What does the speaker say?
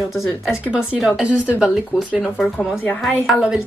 Hørtes ut. Jeg skulle bare si det at jeg synes det er veldig koselig når folk kommer og sier hei, eller vil.